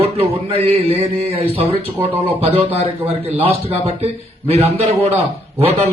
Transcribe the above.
ఓట్లు ఉన్నాయి లేని అవి సవరించుకోవడంలో 10వ తారీఖు వరకు లాస్ట్ కాబట్టి మీరందరూ కూడా ఓటర్లు.